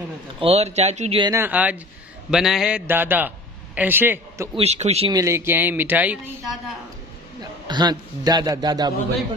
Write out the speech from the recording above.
और चाचू जो है ना आज बना है दादा ऐसे, तो उस खुशी में लेके आए मिठाई। हाँ दादा, दादा अबू बने।